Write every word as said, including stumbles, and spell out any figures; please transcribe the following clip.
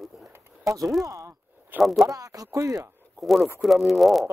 あ、そうなん。ちゃんと。あら、かっこいいや。ここの膨らみも。